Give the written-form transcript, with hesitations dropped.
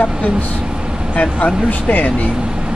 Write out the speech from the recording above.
Acceptance and understanding.